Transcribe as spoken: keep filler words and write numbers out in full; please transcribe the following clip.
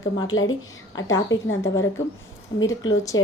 మాట్లాడి ఆ టాపిక్ని అంతవరకు మీరు క్లోజ్.